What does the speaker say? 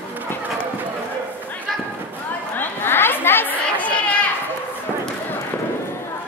ナイスナイス。